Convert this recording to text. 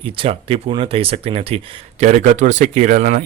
ઈચ્છા તે પૂર્ણ થઈ શકતી નથી. ત્યારે ગત વર્ષે કેરાલાના